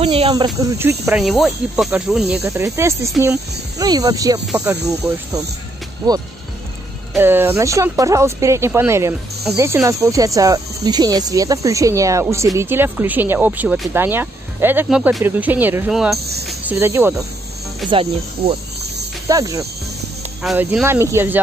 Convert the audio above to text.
Сегодня я вам расскажу чуть про него и покажу некоторые тесты с ним. Ну и вообще покажу кое-что. Вот. Начнем, пожалуй, с передней панели. Здесь у нас получается включение света, включение усилителя, включение общего питания. Это кнопка переключения режима светодиодов задних. Вот. Также динамик я взял.